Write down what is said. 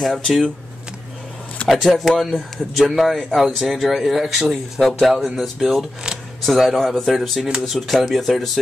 Have 2. I tech 1 Gem-Knight Alexandrite. It actually helped out in this build since I don't have a third Obsidian, but this would kind of be a third